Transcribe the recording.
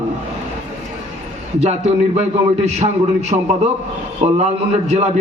জাতীয় নির্বাহী কমিটির সাংগঠনিক সম্পাদক ও লালমনিরহাট জেলা।